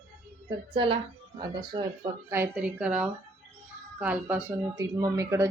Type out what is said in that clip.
तर चला, आता स्वयंपाक काहीतरी करावं. कालपासून ती मम्मीकडं.